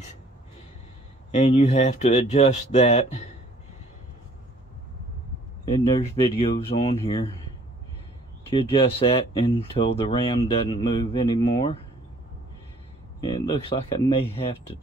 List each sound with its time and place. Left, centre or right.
1.3 s speech: centre
5.7 s speech: centre
8.5 s speech: centre
13.2 s speech: centre